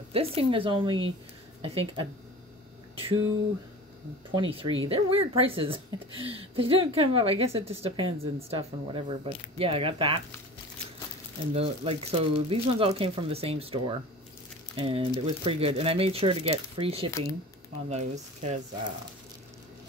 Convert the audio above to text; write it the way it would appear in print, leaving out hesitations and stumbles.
This thing is only, I think, a $2.23. They're weird prices. They don't come up. I guess it just depends and stuff and whatever. But yeah, I got that. And so these ones all came from the same store, and it was pretty good. And I made sure to get free shipping on those because